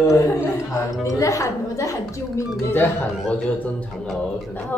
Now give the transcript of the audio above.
你喊。你在喊，我在喊救命。你在喊，我觉得正常的哦。然后。